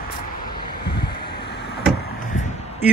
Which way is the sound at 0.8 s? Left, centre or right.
Left.